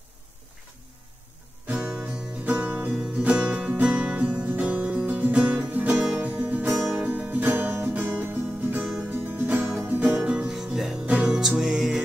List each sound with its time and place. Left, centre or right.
1.7 s music: right
6.8 s music: centre
7.2 s music: right
10.0 s music: centre